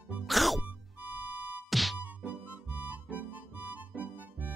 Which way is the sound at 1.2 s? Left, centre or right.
Right.